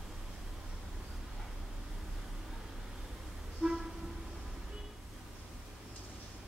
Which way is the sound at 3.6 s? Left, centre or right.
Centre.